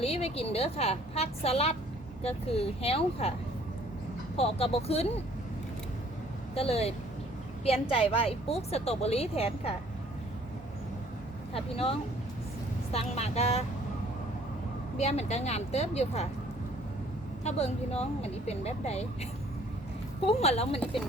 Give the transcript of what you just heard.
รี่ไว้กินเด้อค่ะผักสลัดก็คือแห้วค่ะ พอกระบขึ้น ก็เลยเปลี่ยนใจว่าอีปลูกสตรอเบอรี่แทนค่ะ ค่ะพี่น้องสั่งมาก็เบี้ยมันก็งามเติบอยู่ค่ะ ถ้าเบิ่งพี่น้องมันอีเป็นแบบใด ปลูกมาแล้วมันอีเป็น